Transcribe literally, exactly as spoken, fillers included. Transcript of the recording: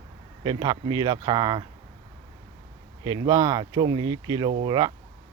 เป็นผักมีราคา เห็นว่าช่วงนี้กิโลละ